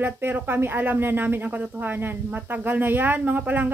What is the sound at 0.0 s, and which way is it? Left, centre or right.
Speech, right.